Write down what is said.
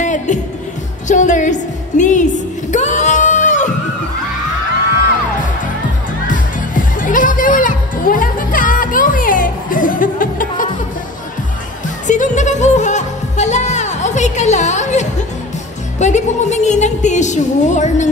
Head, shoulders, knees, go! Grabe, wala kang kaagaw eh. Sinong nakakuha? Hala, okay ka lang? Pwede po humingi ng tissue or ng